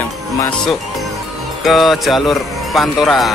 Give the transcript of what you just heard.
Masuk ke jalur Pantura.